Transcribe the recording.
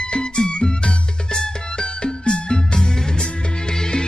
(no speech)